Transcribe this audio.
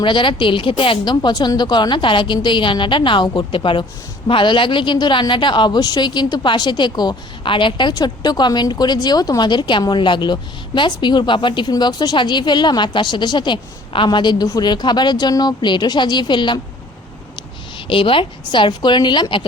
তোমরা যারা তেল খেতে একদম পছন্দ করো না, তারা কিন্তু এই রান্নাটা নাও করতে পারো। ভালো লাগলে কিন্তু রান্নাটা অবশ্যই কিন্তু পাশে থেকো, আর একটা ছোট্ট কমেন্ট করে যেও তোমাদের কেমন লাগলো। ব্যাস, পিহুর পাপার টিফিন বক্সও সাজিয়ে ফেললাম, আর তার সাথে সাথে আমাদের দুপুরের খাবারের জন্য প্লেটও সাজিয়ে ফেললাম। এবার সার্ভ করে নিলাম একটা।